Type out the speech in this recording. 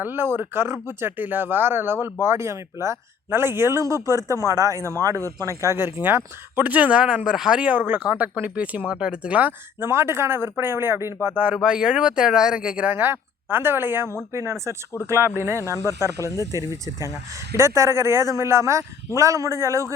நல்ல ஒரு கருப்பு சட்டியில் வேறு லெவல் பாடி அமைப்பில் நல்ல எலும்பு பெருத்த மாடாக இந்த மாடு விற்பனைக்காக இருக்குங்க. பிடிச்சிருந்தா நண்பர் ஹரி அவர்களை காண்டாக்ட் பண்ணி பேசி மாட்டை எடுத்துக்கலாம். இந்த மாட்டுக்கான விற்பனை விலை அப்படின்னு பார்த்தா ரூபாய் 77,000 கேட்குறாங்க. அந்த விலையை முன்பின் அனுசரித்து கொடுக்கலாம் அப்படின்னு நண்பர் தரப்புலேருந்து தெரிவிச்சிருக்காங்க. இடைத்தரகர் ஏதும் இல்லாமல் உங்களால் முடிஞ்ச அளவுக்கு.